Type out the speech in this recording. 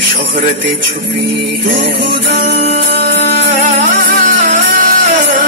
शोहरतें छुपी है। खुदा।